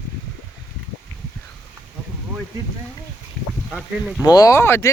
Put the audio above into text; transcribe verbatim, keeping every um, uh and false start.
મો.